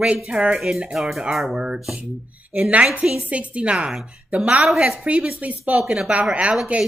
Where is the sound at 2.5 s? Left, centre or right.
Right.